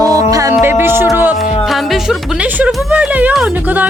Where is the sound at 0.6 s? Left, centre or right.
Right.